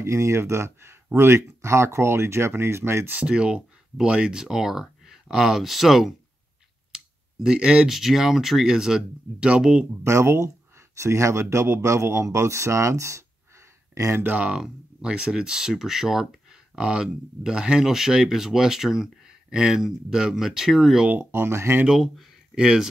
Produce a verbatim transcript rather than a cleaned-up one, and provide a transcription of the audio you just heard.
Any of the really high quality Japanese made steel blades are. Uh, so the edge geometry is a double bevel. So you have a double bevel on both sides. And, uh, like I said, it's super sharp. Uh, the handle shape is Western, and the material on the handle is